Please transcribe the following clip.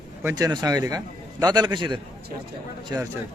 95 सांगायले का? दाताला कसे तर? चार चार.